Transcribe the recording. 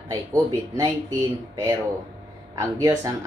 May COVID-19, pero ang Diyos ang